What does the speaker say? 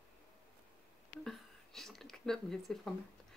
She's looking at me as if I'm mad.